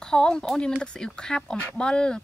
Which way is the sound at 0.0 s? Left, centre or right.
Centre.